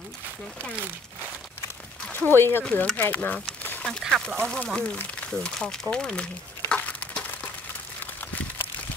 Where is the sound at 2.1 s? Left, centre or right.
Left.